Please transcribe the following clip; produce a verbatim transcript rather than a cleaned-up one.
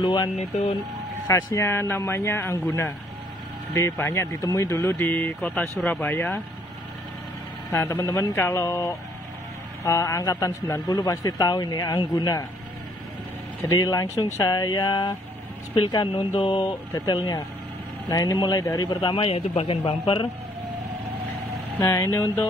Puluhan itu khasnya namanya Angguna. Jadi banyak ditemui dulu di kota Surabaya. Nah teman-teman kalau uh, angkatan sembilan puluh pasti tahu ini Angguna. Jadi langsung saya spillkan untuk detailnya. Nah ini mulai dari pertama yaitu bagian bumper. Nah ini untuk